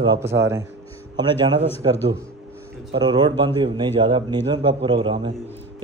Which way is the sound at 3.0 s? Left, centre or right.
Centre.